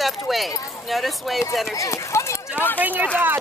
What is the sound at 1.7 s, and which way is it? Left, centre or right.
Speech, left.